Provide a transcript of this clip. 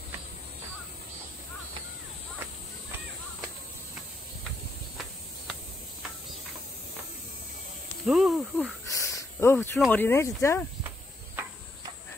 출렁거리네, 진짜.